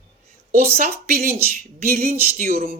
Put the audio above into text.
O saf bilinç, bilinç diyorum.